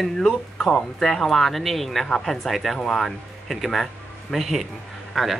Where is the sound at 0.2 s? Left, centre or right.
Centre.